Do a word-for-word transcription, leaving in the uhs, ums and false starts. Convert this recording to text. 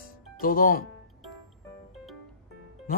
ドドン。